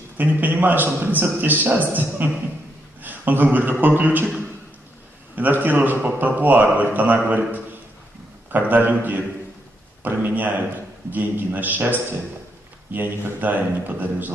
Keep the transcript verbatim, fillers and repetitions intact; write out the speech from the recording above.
Ты не понимаешь, он принесет тебе счастье. Он говорит, какой ключик? И Дафтира уже проплыла, говорит, она говорит, когда люди променяют деньги на счастье, я никогда им не подарю.